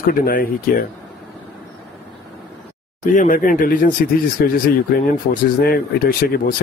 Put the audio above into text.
को डिनाई ही किया है। तो ये अमेरिकन इंटेलिजेंस ही थी जिसकी वजह से यूक्रेनियन फोर्सेज ने रशिया के बहुत से।